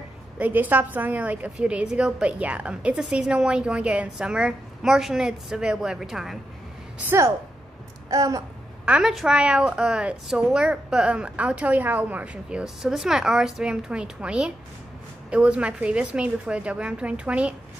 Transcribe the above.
Like, they stopped selling it like a few days ago, but yeah, it's a seasonal one. You can only get it in summer. Martian, it's available every time. So, I'm gonna try out Solar, but I'll tell you how Martian feels. So this is my RS3M 2020. It was my previous main before the WRM 2020.